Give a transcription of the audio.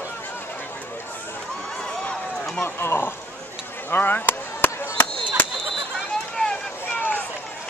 Come on. Oh. All right.